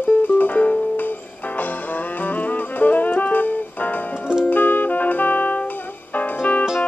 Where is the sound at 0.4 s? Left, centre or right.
Left.